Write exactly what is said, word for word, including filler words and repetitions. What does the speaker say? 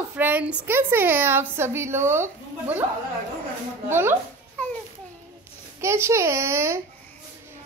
Friends, कैसे हैं आप सभी लोग? बोलो बोलो, कैसे हैं?